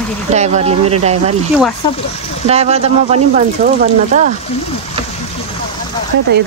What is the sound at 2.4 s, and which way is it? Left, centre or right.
Speech, centre.